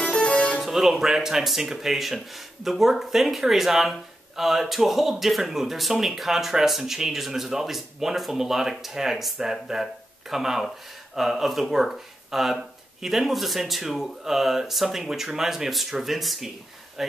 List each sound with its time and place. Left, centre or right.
0.0 s music: left
0.7 s speech: centre